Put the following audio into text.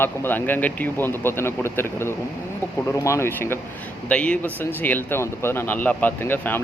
பார்க்கும்போது அங்கங்கே டியூப் வந்து பார்த்தீங்கன்னா கொடுத்துருக்கிறது ரொம்ப கொடூரமான விஷயங்கள். தயவு செஞ்சு ஹெல்த்தை வந்து பார்த்தீங்கன்னா நல்லா பார்த்துங்க. ஃபேமிலி.